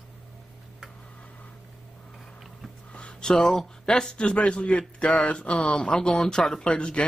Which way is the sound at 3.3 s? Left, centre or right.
Centre.